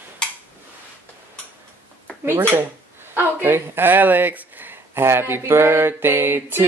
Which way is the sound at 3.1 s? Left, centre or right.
Right.